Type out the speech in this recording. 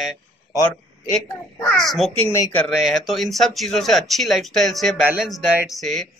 और एक स्मोकिंग नहीं कर रहे हैं, तो इन सब चीज़ों से, अच्छी लाइफस्टाइल से, बैलेंस डाइट से।